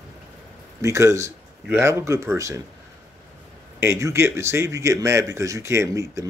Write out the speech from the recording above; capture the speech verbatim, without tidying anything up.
Because you have a good person, and you get, say if you get mad because you can't meet the